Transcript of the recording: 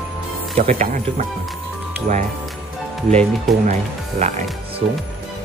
Cho cái trắng ở trước mặt này, qua lên cái khuôn này lại xuống.